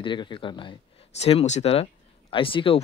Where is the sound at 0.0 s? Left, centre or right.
Centre.